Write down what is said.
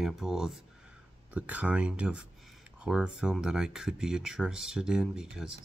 Example of the kind of horror film that I could be interested in, because